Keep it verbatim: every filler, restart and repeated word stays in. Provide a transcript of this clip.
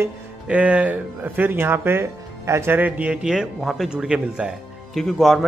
फिर यहाँ पे H R A D A T A वहाँ पे जुड़ के मिलता है, क्योंकि गवर्नमेंट।